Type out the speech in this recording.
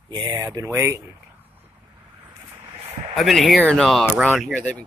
Yeah, I've been waiting. I've been hearing around here they've been